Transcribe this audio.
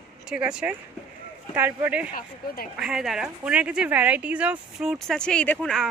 ঠিক আছে। তারপরে হ্যাঁ দাঁড়া, ওনার কাছে varieties of fruits আছে। এই দেখুন।